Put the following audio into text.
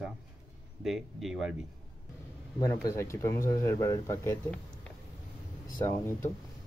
De J Balvin. Bueno, pues aquí podemos observar el paquete. Está bonito.